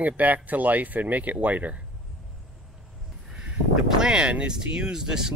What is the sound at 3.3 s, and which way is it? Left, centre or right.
Speech, centre.